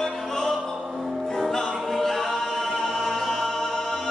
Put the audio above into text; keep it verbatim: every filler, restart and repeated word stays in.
Ko.